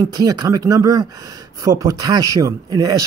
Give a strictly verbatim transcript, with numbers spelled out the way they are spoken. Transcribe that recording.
Atomic number for potassium in the S.